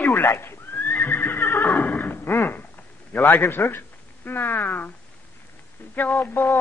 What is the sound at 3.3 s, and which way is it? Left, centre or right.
Speech, left.